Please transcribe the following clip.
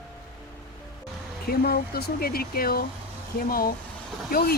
개마옥도 소개해 드릴게요. 개마옥. 여기.